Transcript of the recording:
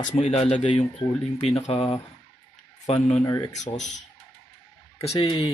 Mo ilalagay yung cool, yung pinaka fan nun or exhaust. Kasi